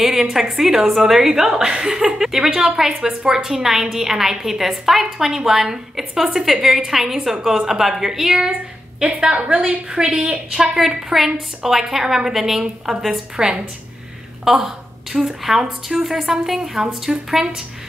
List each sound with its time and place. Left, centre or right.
0.0 s a woman's voice: centre
9.0 s a woman's voice: right; by 13.0 s centre
13.4 s a woman's voice: right
14.4 s a woman's voice: centre